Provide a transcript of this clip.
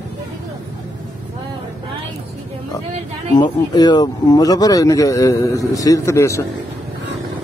اهو مظفر هن کي سير ته ڏيس.